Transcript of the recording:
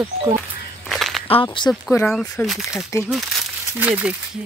आप सबको रामफल दिखाती हूँ। ये देखिए।